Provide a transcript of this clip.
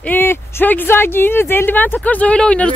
Şöyle güzel giyiniriz, eldiven takarız, öyle oynarız.